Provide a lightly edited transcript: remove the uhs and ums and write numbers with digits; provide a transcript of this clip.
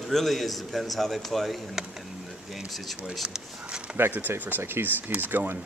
It really depends how they play and the game situation. Back to Tate for a sec. He's going.